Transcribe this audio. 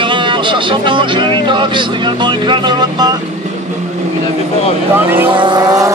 72, Jérémy Dox, également une claque de bonne main.